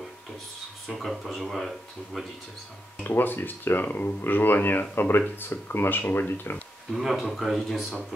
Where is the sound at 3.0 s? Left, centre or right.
Left.